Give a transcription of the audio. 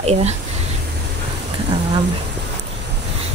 Ya, ke alam.